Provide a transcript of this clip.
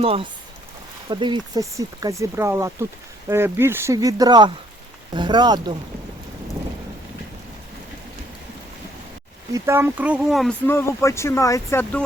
Нас. Подивіться, сітка зібрала. Тут більше відра граду. І там кругом знову починається дощ.